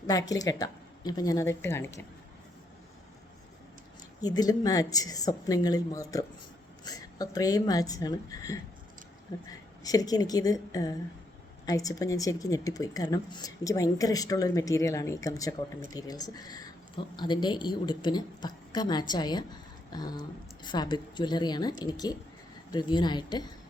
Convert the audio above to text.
ബാക്കിൽ കെട്ടാം. അപ്പം ഞാനതിട്ട് കാണിക്കാം. ഇതിലും മാച്ച് സ്വപ്നങ്ങളിൽ മാത്രം, അത്രയും മാച്ചാണ്. ശരിക്കും എനിക്കിത് അയച്ചപ്പോൾ ഞാൻ ശരിക്കും ഞെട്ടിപ്പോയി. കാരണം എനിക്ക് ഭയങ്കര ഇഷ്ടമുള്ളൊരു മെറ്റീരിയലാണ് ഈ ഗംച്ച കോട്ടൺ മെറ്റീരിയൽസ്. അപ്പോൾ അതിന്റെ ഈ ഉടുപ്പിന് പക്ക മാച്ചായ ഫാബ്രിക് ജ്വല്ലറിയാണ് എനിക്ക് റിവ്യൂവിനായിട്ട്.